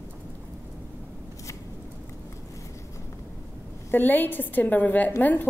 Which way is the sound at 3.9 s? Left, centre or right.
Left.